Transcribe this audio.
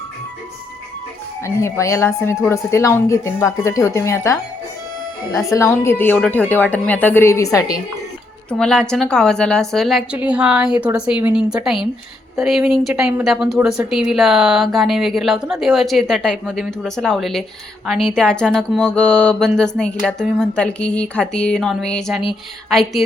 आणि हे पहा, याला असं मी थोडंसं ते लावून घेते आणि बाकीचं ठेवते मी आता. याला असं लावून घेते, एवढं ठेवते वाटण मी आता ग्रेव्हीसाठी. तुम्हाला अचानक आवाज आला असेल, ॲक्च्युली हा आहे थोडंसं इव्हिनिंगचा टाईम. तर इव्हिनिंगच्या टाईममध्ये आपण थोडंसं टीव्हीला गाणे वगैरे लावतो ना देवाचे, त्या टाईपमध्ये मी थोडंसं लावलेले आणि ते अचानक मग बंदच नाही केलं. तुम्ही म्हणताल की ही खाती नॉनव्हेज आणि ऐकते.